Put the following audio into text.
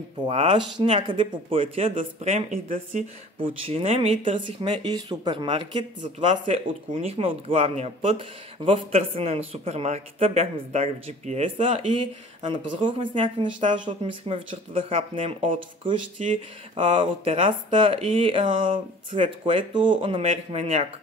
Плаж, някъде по пътя да спрем и да си починем и търсихме и супермаркет, затова се отклонихме от главния път в търсене на супермаркета. Бяхме задали в GPS-а и напазарувахме с някакви неща, защото мислихме вечерта да хапнем от вкъщи, от терасата и след което намерихме някакъв